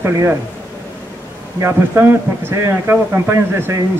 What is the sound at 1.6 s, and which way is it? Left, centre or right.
Speech, right.